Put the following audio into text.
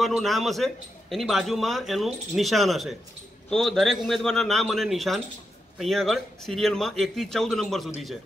નામ હશે, એની બાજુમાં એનું નિશાન હશે. તો દરેક ઉમેદવારના નામ અને નિશાન અહીંયા આગળ સિરિયલમાં 1થી 14 નંબર સુધી છે.